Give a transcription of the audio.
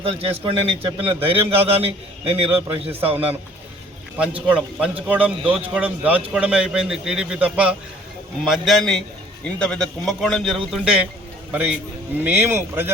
చేసుకోండి అని చెప్పిన ధైర్యం కాదా అని నేను ఈరోజు ప్రశ్నిస్తూ ఉన్నాను. పంచుకోవడం, పంచుకోవడం, దోచుకోవడం, దాచుకోవడమే అయిపోయింది టీడీపీ తప్ప మద్యాన్ని ఇంత పెద్ద కుంభకోణం జరుగుతుంటే మరి మేము ప్రజల.